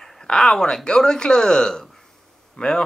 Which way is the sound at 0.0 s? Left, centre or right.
Centre.